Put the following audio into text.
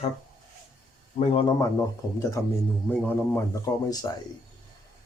ครับ ไม่ง้อน้ำมันเนาะผมจะทำเมนูไม่ง้อน้ำมัน แล้วก็ไม่ใส่